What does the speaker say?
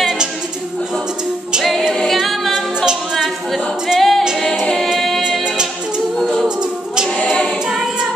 Where you got my whole life flipping. Ooh.